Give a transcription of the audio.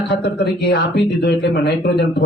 ખાતર તરીકે આપી દીધો એટલે એમાં નાઇટ્રોજન.